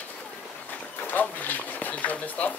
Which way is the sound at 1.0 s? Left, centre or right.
Left.